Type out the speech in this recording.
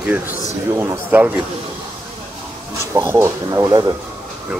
סיור נוסטלגי, משפחות, ימי הולדת.